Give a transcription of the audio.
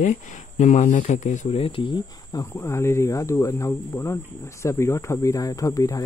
မြန်မာနက္ခတ်ကဲဆိုတဲ့ဒီအခုအားလေးတွေကသူ့အနောက်ပေါ့နော်ဆက်ပြီးတော့ထွက်ပေးထားတဲ့။